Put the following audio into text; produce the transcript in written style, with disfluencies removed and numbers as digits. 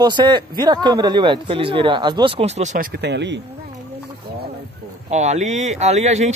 Você vira a câmera ali, Wellington, para eles verem as duas construções que tem ali. Ó, ali a gente